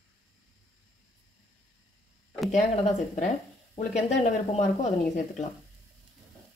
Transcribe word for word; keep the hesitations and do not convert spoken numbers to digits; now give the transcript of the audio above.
தேங்காய் எண்ணெய் தான் சேர்த்துக்கிறேன். உங்களுக்கு எந்த எண்ணெய் விருப்பமாக இருக்கோ அதை நீங்கள் சேர்த்துக்கலாம்.